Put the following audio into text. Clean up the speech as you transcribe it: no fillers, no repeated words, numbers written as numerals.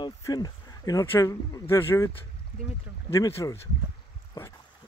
Fino. Inače, gde živite? Dimitrovgrad. Dimitrovgrad. Pa,